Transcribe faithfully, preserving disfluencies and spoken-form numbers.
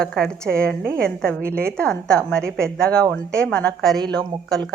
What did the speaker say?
Cut చేయండి, ఎంత వీలైతే అంత. మరి పెద్దగా ఉంటే మన కర్రీలో ముక్కలు.